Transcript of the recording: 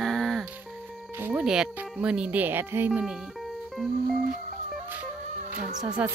โอ้ แดด มื้อนี้แดดเฮ้ย มื้อนี้ ตอนเช้าๆ